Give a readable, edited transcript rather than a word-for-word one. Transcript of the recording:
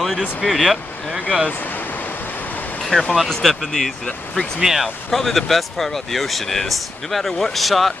Totally disappeared, yep, there it goes. Careful not to step in these, because that freaks me out. Probably the best part about the ocean is, no matter what shot